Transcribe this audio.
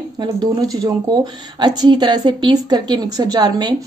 मतलब दोनों चीज़ों को अच्छी तरह से पीस करके मिक्सर जार में।